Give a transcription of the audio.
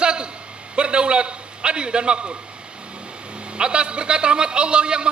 Satu, berdaulat, adil dan makmur. Atas berkat rahmat Allah yang Maha